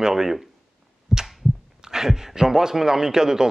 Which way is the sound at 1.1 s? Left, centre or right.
Centre.